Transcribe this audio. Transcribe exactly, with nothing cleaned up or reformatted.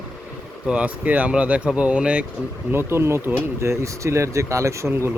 তো আজকে আমরা দেখাবো অনেক নতুন নতুন যে স্টিলের যে কালেকশনগুলো।